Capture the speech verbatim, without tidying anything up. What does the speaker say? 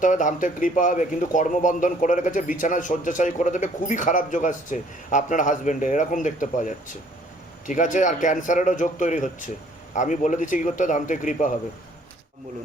হবে, ধাম থেকে কৃপা হবে, কিন্তু কর্মবন্ধন করে রেখেছে, বিছানায় শয্যাশায়ী করে দেবে, খুবই খারাপ যোগ আসছে আপনার হাজব্যান্ডের, এরকম দেখতে পাওয়া যাচ্ছে। ঠিক আছে, আর ক্যান্সারেরও যোগ তৈরি হচ্ছে। আমি বলে দিচ্ছি কী করতে হবে, ধাম থেকে কৃপা হবে। বলুন।